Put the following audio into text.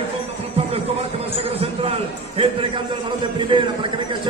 Fondo para Pablo Escobar, que va al central, entregando el balón de primera para que venga.